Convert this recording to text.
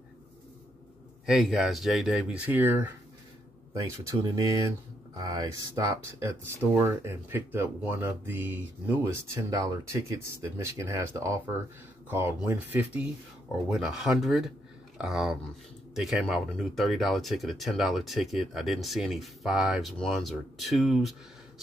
Hey guys, Jay Davies here. Thanks for tuning in. I stopped at the store and picked up one of the newest $10 tickets that Michigan has to offer called Win 50 or Win 100. They came out with a new $30 ticket, a $10 ticket. I didn't see any fives, ones, or twos.